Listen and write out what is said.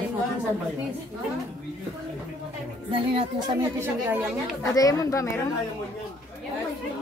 Dali natin sa Memphis yung diamond. Ah, diamond ba meron?